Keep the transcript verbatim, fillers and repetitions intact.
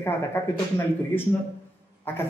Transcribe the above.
Κατά κάποιο τρόπο να λειτουργήσουν.